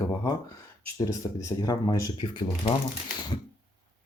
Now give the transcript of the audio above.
Вага 450 грам, майже пів кілограма.